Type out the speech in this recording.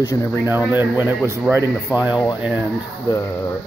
Every now and then when it was writing the file and the